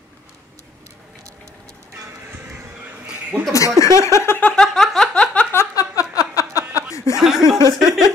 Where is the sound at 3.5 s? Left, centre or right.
Left.